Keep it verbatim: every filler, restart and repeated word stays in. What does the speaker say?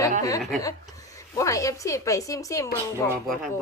บ่ให้ F C ไปซิมซิมเบิ่ง บ่บ่ บ่